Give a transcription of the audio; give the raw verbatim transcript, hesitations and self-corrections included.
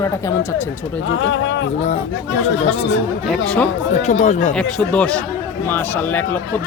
জোড়াটা কেমন চাচ্ছেন ছোট এই জোড়াটা? একশো একশো দশ ভাই। একশো দশ, মাশাআল্লাহ, এক লক্ষ।